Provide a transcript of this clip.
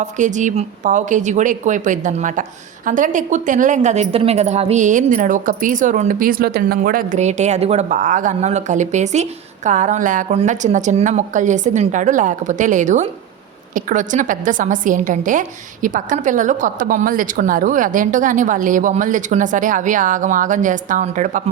Half KG, పావు KG కూడా ఎక్కువైపోయింది అనమాట. అంతకంటే ఎక్కువ తినలేం కదా, ఇద్దరమే కదా. అవి ఏం తినడు, ఒక పీసు రెండు పీసులో తినడం కూడా గ్రేటే. అది కూడా బాగా అన్నంలో కలిపేసి కారం లేకుండా చిన్న చిన్న ముక్కలు చేసి తింటాడు, లేకపోతే లేదు. ఇక్కడ వచ్చిన పెద్ద సమస్య ఏంటంటే ఈ పక్కన పిల్లలు కొత్త బొమ్మలు తెచ్చుకున్నారు. అదేంటో కానీ వాళ్ళు ఏ బొమ్మలు తెచ్చుకున్నా సరే అవి ఆగం ఆగం చేస్తూ ఉంటాడు. పాపం.